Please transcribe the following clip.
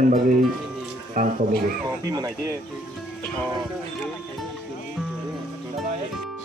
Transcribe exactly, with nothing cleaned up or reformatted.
Bagui ang kobogo.